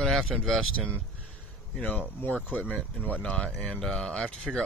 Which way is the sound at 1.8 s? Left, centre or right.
Left.